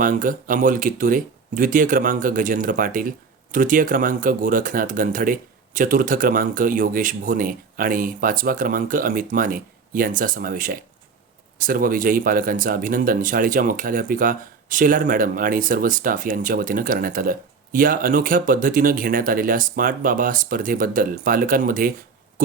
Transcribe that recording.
क्रमांक अमोल कित्तुरे, द्वितीय क्रमांक गजेंद्र पाटील, तृतीय क्रमांक गोरखनाथ गंथडे, चतुर्थ क्रमांक योगेश भोने आणि पाचवा क्रमांक अमित माने यांचा समावेश आहे. सर्व विजयी पालकांचं अभिनंदन शाळेच्या मुख्याध्यापिका शेलार मॅडम आणि सर्व स्टाफ यांच्या वतीनं करण्यात आलं. या अनोख्या पद्धतीनं घेण्यात आलेल्या स्मार्ट बाबा स्पर्धेबद्दल पालकांमध्ये.